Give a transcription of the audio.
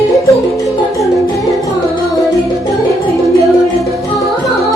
തുമ്പ കൊണ്ട് മാനത്തൊരു കുഞ്ഞോട്. ആ.